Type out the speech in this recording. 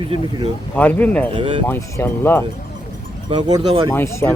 120 kilo. Harbi mi? Evet. Maşallah. Bak orada var. Maşallah.